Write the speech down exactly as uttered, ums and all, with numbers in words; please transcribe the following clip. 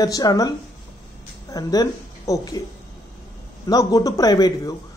Channel and then okay. Now go to private view.